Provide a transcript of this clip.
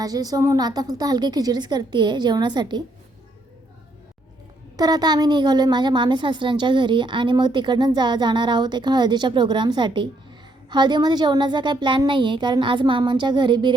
So म्हणून आता फक्त हलकी खिचडीच करते आहे जेवणासाठी. तर आता आम्ही निघालो आहे माझ्या मामे सासऱ्यांच्या घरी आणि मग तिकडनंच जाणार आहोत एका हळदीच्या प्रोग्रामसाठी. हळदीमध्ये जेवणाचा काही प्लॅन नाही आहे, कारण आज मामांच्या घरी.